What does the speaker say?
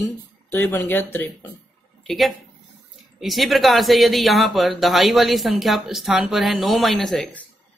तो ये बन गया 53। ठीक है, इसी प्रकार से यदि यहाँ पर दहाई वाली संख्या स्थान पर है 9 माइनस एक्स,